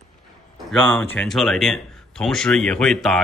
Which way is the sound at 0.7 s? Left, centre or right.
Centre.